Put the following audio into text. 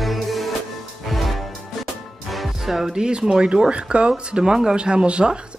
Zo, die is mooi doorgekookt. De mango is helemaal zacht.